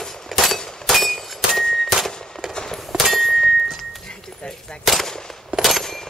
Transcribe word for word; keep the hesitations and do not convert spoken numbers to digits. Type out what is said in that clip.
I did that exactly.